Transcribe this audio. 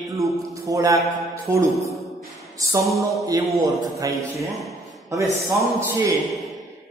કેટલુંક, થોડાક, થોડુંક, સમનો એવો અર્થ થાય છે. હવે સમ છે.